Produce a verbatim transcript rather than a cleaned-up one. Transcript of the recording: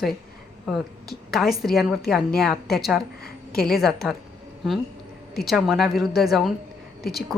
की काय स्त्रियांवरती अन्याय, अत्याचार केले जातात. तिच्या मनाविरुद्ध जाऊन तिची.